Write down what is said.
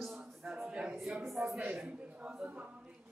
Da, ja prepoznajem.